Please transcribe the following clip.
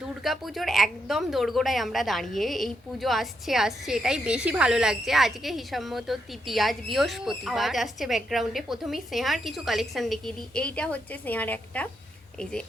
দুর্গাপুজোর একদম দোরগোড়ায় আমরা দাঁড়িয়ে, এই পুজো আসছে আসছে, এটাই বেশি ভালো লাগছে। আজকে হিসাব মতো তিথি, আজ বৃহস্পতিবার। আওয়াজ আসছে ব্যাকগ্রাউন্ডে। প্রথমেই স্নেহার কিছু কালেকশন দেখিয়ে দিই। এইটা হচ্ছে স্নেহার একটা, এই যে।